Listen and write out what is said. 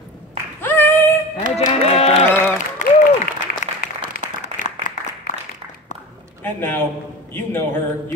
Hi! Hi, Jenna! And now, you know her, you